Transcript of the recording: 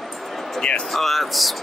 Yes. Oh, that's